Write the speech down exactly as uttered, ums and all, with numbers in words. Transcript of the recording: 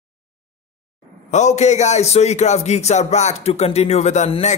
Okay guys, so eCraft Geeks are back to continue with our next.